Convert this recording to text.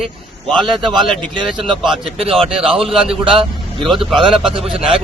వాళ్ళైతే వాళ్ళ డిక్లరేషన్ లో చెప్పారు కాబట్టి రాహుల్ గాంధీ కూడా ఈ రోజు ప్రధాన ప్రతిపక్ష నాయకుడు.